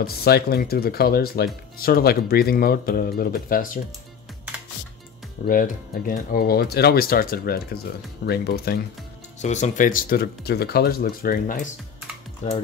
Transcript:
It's cycling through the colors, like sort of like a breathing mode, but a little bit faster. Red again. Oh, well, it always starts at red because of the rainbow thing. So this one fades through the colors. It looks very nice.